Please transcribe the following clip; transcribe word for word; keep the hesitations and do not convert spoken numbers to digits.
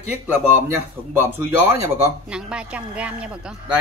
Chiếc là bòm nha, thuận bòm xuôi gió nha bà con. Nặng ba trăm gam nha bà con. Đây.